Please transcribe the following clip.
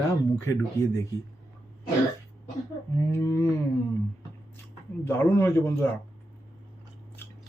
মুখে ঢুকিয়ে দেখি। দারুণ হয়েছে বন্ধুরা।